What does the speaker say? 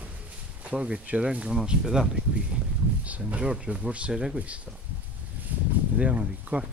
So che c'era anche un ospedale qui, San Giorgio, forse era questo. Vediamo di qua.